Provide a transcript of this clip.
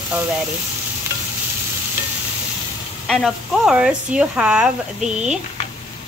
Already. And of course, you have the